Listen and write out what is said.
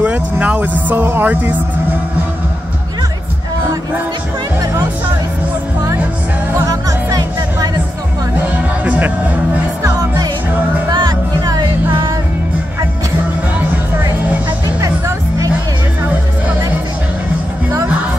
Now as a solo artist? You know, it's different, but also it's more fun. Well, I'm not saying that Midas is not fun. It's not what I mean, but you know, sorry, I think that those 8 years I was just collecting loads of